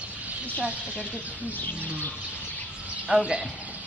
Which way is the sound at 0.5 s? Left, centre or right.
Right.